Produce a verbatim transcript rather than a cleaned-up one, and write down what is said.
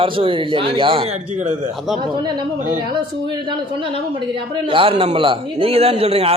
அரசு ஊழியர் இல்லையா நீங்கள்? அடிச்சு கிடக்குது. அதான். நான் சொன்னா நம்ப மாட்டேங்கிறேன். அரசு ஊழியர் தானே சொன்னா நம்ப மாட்டேங்கிறேன். அப்புறம் என்ன? யார் நம்பல? நீங்கள் தான் சொல்கிறீங்க.